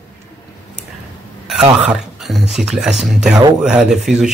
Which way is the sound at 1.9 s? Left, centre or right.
Centre.